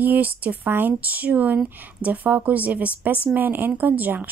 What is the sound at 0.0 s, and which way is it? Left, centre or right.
Speech, right.